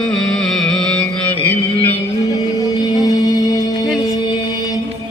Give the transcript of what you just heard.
إلا الله.